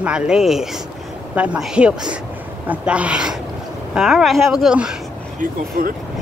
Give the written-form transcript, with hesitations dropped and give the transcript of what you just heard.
My legs, like my hips, my thighs. All right, have a good one. You go first.